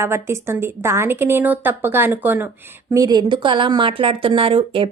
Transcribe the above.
ప్రవర్తిస్తుంది. దానికి నేను తప్పుగా అనుకోను. మీరెందుకు అలా మాట్లాడుతున్నారు?